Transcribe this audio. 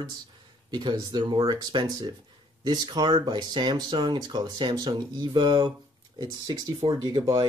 Because they're more expensive. This card by Samsung, it's called a Samsung Evo. It's 64 GB.